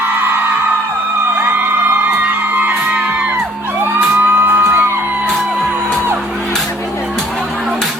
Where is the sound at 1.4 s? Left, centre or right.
Right.